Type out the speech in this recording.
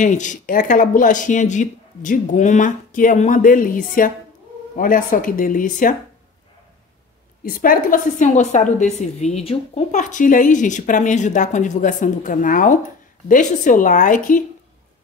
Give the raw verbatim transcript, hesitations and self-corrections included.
Gente, é aquela bolachinha de, de goma que é uma delícia. Olha só que delícia. Espero que vocês tenham gostado desse vídeo. Compartilha aí, gente, para me ajudar com a divulgação do canal. Deixa o seu like.